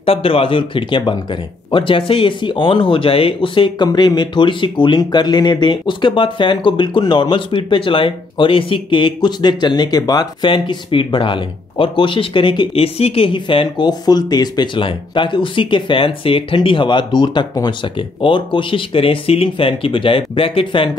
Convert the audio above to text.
तब दरवाजे और खिड़कियां बंद करें। और जैसे ही एसी ऑन हो जाए उसे कमरे में थोड़ी सी कूलिंग कर लेने दें। उसके बाद फैन को बिल्कुल नॉर्मल स्पीड पे चलाएं और एसी के कुछ देर चलने के बाद फैन की स्पीड बढ़ा लें और कोशिश करें कि एसी के ही फैन को फुल तेज पे चलाएं ताकि उसी के फैन से ठंडी हवा दूर तक पहुंच सके। और कोशिश करें सीलिंग फैन की बजाय ब्रैकेट फैन का।